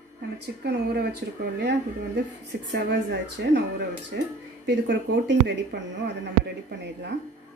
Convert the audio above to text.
நம்ம சிக்கன் ஊற வச்சுருக்கோம் இல்லையா, இது வந்து 6 ஹவர்ஸ் ஆச்சு நான் ஊற வச்சு. இப்போ இதுக்கு ஒரு கோட்டிங் ரெடி பண்ணணும், அதை நம்ம ரெடி பண்ணிடலாம்.